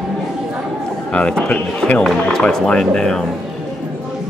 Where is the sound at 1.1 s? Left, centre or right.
Centre.